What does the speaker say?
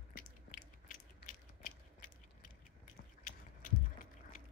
(no speech)